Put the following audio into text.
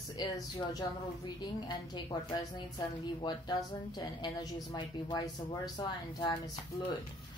This is your general reading, and take what resonates and leave what doesn't, and energies might be vice versa, and time is fluid.